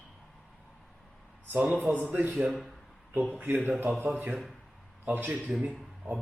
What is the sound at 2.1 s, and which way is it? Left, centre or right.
Speech, right.